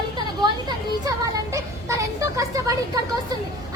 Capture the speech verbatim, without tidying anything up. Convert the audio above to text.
తన గోల్ని తను రీచ్ అవ్వాలంటే తను ఎంతో కష్టపడి ఇక్కడికి వస్తుంది.